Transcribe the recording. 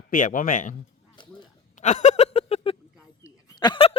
เปียกบ่แม่ เมื่อมันกลายเปียก